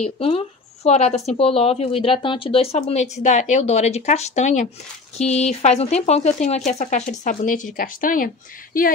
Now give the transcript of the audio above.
Um Florata Simple Love, o hidratante, dois sabonetes da Eudora de castanha, que faz um tempão que eu tenho aqui essa caixa de sabonete de castanha. E